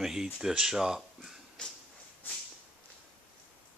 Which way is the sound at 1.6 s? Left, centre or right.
Centre.